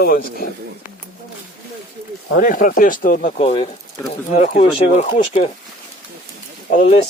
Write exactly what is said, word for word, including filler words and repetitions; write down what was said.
Каталонський. Горіх практично однаковий, не рахуючи верхушки, але листя.